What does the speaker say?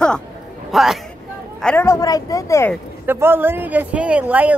What? I don't know what I did there. The ball literally just hit it lightly.